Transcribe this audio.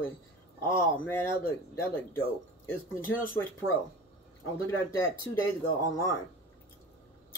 Oh man, that looked dope. It's Nintendo Switch Pro. I was looking at that 2 days ago online.